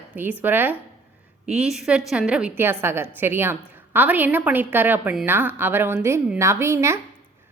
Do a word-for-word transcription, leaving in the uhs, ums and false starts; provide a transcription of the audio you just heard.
ஈஸ்வர ஈஸ்வர் சந்திர வித்யாசாகர், சரியா? அவர் என்ன பண்ணியிருக்காரு அப்படின்னா, அவரை வந்து நவீன